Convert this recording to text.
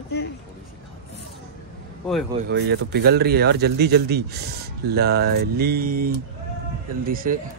थोड़ी सी खाते हैं। ओए होए होए, ये तो पिघल रही है यार, जल्दी जल्दी लाली जल्दी से।